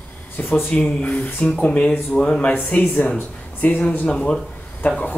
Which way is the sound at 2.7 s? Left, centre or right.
Left.